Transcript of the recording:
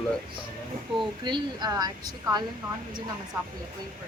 இப்போது grill actually காலையில் நான்வெஜ்ஜே நாங்கள் சாப்பிடல, போய்.